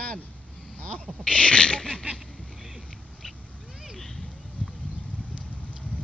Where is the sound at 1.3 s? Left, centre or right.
Left.